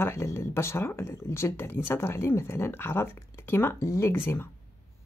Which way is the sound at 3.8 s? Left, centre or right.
Left.